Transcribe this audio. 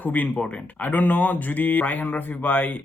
খুবই important. I don't know, যদি রায়হান রাফি ভাই।